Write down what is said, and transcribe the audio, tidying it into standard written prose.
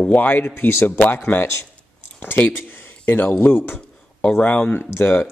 Wide piece of black match taped in a loop around the